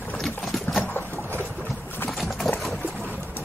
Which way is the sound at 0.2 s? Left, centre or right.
Centre.